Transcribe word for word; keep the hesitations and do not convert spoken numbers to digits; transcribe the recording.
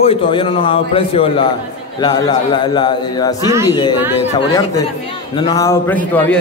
Y todavía no nos ha dado precio la, la, la, la, la, la Cindy de, de Saborearte. No nos ha dado precio todavía.